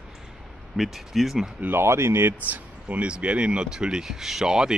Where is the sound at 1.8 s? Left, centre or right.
Right.